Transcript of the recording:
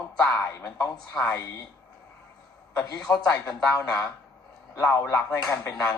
จ่ายมันต้องใช้ แต่พี่เข้าใจจันเจ้านะ เรารักในการเป็นนาง